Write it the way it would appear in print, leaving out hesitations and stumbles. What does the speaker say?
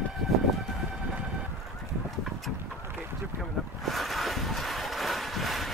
Okay, Jip coming up.